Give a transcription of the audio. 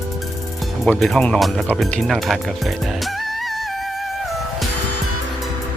ข้างบนเป็นห้องนอนแล้วก็เป็นที่นั่งทานกาแฟได้